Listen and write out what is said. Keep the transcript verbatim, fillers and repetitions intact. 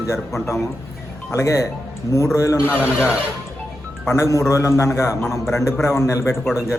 జరుపుకుంటాము. అలాగే మూడు రోజులు ఉన్నదనగా, పండగ మూడు రోజులు ఉందనగా మనం బండి ప్రేమను నిలబెట్టుకోవడం జరుగుతుంది.